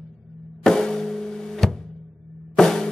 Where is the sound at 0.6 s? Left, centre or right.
Centre.